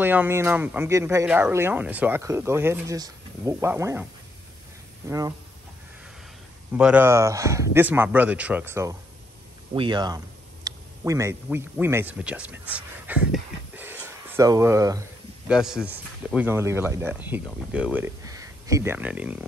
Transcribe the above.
I mean, I'm getting paid hourly on it, so I could go ahead and just whoop, whop, wham, you know. But this is my brother truck, so we made some adjustments. So that's just, we gonna leave it like that. He gonna be good with it. He damn near didn't even.